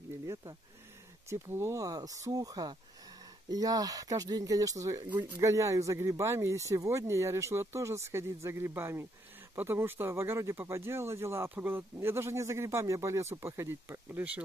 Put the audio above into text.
Лето, тепло, сухо. Я каждый день, конечно же, гоняю за грибами, и сегодня я решила тоже сходить за грибами, потому что в огороде поподелала дела, а погода... Я даже не за грибами, я по лесу походить решила.